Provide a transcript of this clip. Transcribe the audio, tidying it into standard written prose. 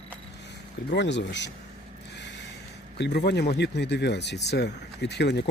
Калібрування завершено. Калібрування магнітної девіації — це відхилення.